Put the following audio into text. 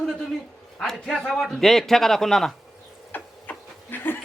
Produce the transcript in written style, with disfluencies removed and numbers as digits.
तुम्ही आधी ठेसा वाटून. दे एक ठेका दाखवून नाना.